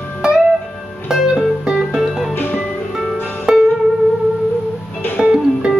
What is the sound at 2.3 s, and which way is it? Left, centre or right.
Music, left.